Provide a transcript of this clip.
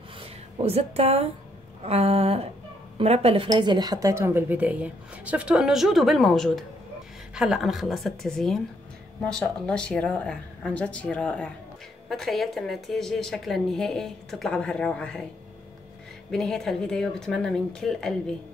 وزدتها على مربى الفريز اللي حطيتهم بالبداية. شفتوا انه جودوا بالموجود. هلا أنا خلصت تزيين، ما شاء الله شي رائع، عن جد شي رائع. ما تخيلت النتيجة شكلها النهائي تطلع بهالروعة هاي. بنهاية هالفيديو بتمنى من كل قلبي.